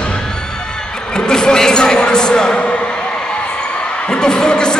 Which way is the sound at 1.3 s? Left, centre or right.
Centre.